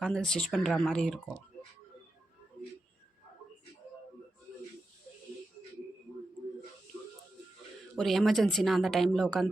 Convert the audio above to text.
உட்காந்து ஸ்டிச் பண்ணுற மாதிரி இருக்கும். ஒரு எமர்ஜென்சினா அந்த டைமில் உட்காந்து.